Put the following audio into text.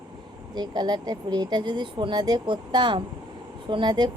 যে কালারটা পরি, এটা যদি সোনা দিয়ে করতাম, সোনা দিয়ে।